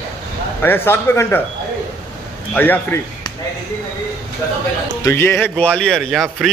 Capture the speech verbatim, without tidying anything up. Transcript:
और यहाँ सात रुपये घंटा और यहाँ फ्री। तो ये है ग्वालियर, यहाँ फ्री।